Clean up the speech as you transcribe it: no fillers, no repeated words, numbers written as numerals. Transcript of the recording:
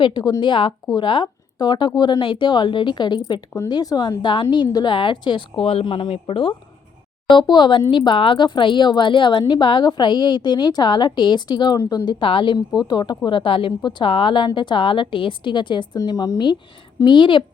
పెట్టుకుంది ఆకుకూర, తోటకూరనైతే ఆల్రెడీ కడిగి పెట్టుకుంది. సో దాన్ని ఇందులో యాడ్ చేసుకోవాలి మనం ఇప్పుడు. లోపు అవన్నీ బాగా ఫ్రై అవ్వాలి. అవన్నీ బాగా ఫ్రై అయితేనే చాలా టేస్టీగా ఉంటుంది తాలింపు. తోటకూర తాలింపు చాలా అంటే చాలా టేస్టీగా చేస్తుంది మమ్మీ. మీరు.